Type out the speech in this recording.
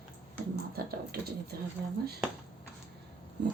মাথাটাও কেটে নিতে হবে আমার।